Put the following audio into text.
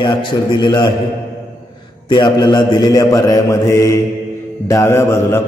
अक्षर दिलेलं आहे, ते आपल्याला दिलेल्या पर्यायामध्ये डाव्या बाजूला.